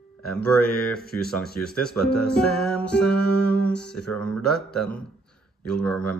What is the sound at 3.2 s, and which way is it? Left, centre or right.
Music, left.